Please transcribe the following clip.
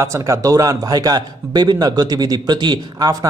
निर्वाचनका दौरान भएका विभिन्न गतिविधिप्रति आफ्ना।